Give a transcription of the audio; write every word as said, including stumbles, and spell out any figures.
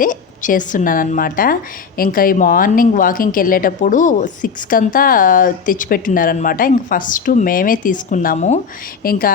చేస్తున్నాను అనమాట. ఇంకా ఈ మార్నింగ్ వాకింగ్కి వెళ్ళేటప్పుడు సిక్స్కి అంతా తెచ్చిపెట్టున్నారనమాట. ఇంక ఫస్ట్ మేమే తీసుకున్నాము. ఇంకా.